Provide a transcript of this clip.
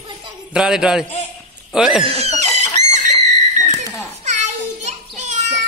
डरा दे, डरा दे। ओए।